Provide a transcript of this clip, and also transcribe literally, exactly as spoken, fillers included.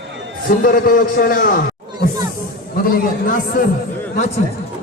ಸುಂದರತೆಯ ಕ್ಷಣ. ಮೊದಲಿಗೆ ನಾಸರ್ ನಾಚಿ.